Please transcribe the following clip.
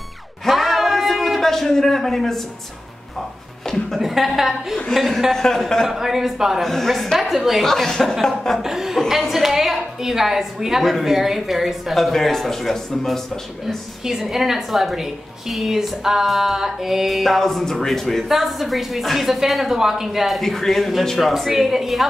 Hey, welcome to the best show on the internet. My name is Top. My name is Bottom, respectively. And today, you guys, we have a very, very special guest. A very special guest, the most special guest. He's an internet celebrity. He's a thousands of retweets. Thousands of retweets. He's a fan of The Walking Dead. He created Mitch Grassi. He helped.